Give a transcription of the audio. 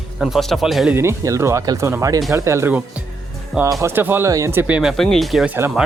ನಾನು first of all ಹೇಳಿದ್ದೀನಿ, ಎಲ್ಲರೂ ಆ ಕೆಲಸವನ್ನು ಮಾಡಿ ಅಂತ ಹೇಳ್ತಾ, ಎಲ್ರಿಗೂ first of all NCPI mapping, eKYC ಎಲ್ಲ.